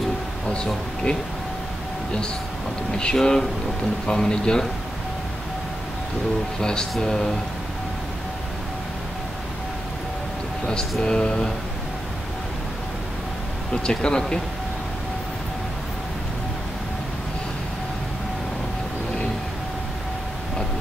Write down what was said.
Also. Okay, just want to make sure we open the file manager to flash the checker. Okay, overlay.